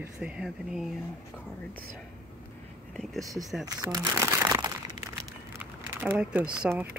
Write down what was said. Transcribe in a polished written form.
If they have any cards. I think this is that soft. I like those soft